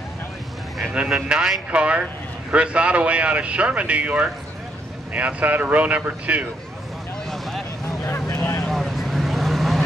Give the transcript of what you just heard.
And then the 9 car, Chris Ottaway out of Sherman, New York, the outside of row number 2.